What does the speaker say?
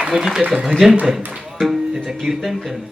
म्हणजे त्याचं भजन करणं, त्याचं कीर्तन करणं.